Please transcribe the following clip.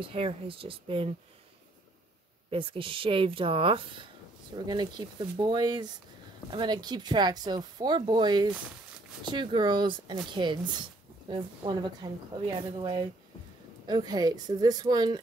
Hair has just been basically shaved off. So we're going to keep the boys. I'm going to keep track. So 4 boys, 2 girls, and a kids. Move one of a kind Chloe out of the way. Okay, so this one